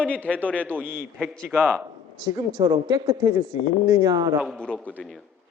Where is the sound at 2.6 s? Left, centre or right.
Right.